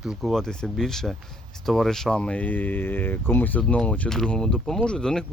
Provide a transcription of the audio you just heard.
Спілкуватися більше з товаришами і комусь одному чи другому допоможуть, до них.